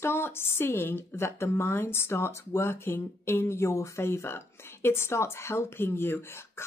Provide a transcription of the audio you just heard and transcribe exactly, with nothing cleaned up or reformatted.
Start seeing that the mind starts working in your favor. It starts helping you.